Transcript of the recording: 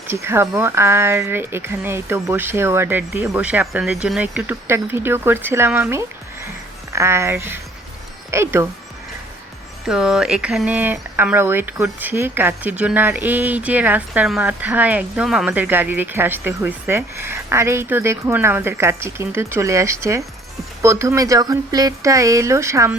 খাবো। আর এখানে এই তো বসে অর্ডার দিয়ে বসে আপনাদের জন্য একটু টুকটাক ভিডিও করছিলাম আমি। আর এই তো তো এখানে আমরা ওয়েট করছি কাচ্চির জন্য। আর এই যে রাস্তার মাথায় একদম আমাদের গাড়ি রেখে আসতে হয়েছে। আর এই তো দেখুন আমাদের কাচ্চি কিন্তু চলে আসছে। প্রথমে যখন প্লেটটা এলো সামনে।